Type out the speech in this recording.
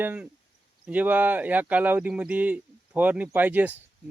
म्हणजे बा या कालावधीमध्ये फवारणी पाहिजेच.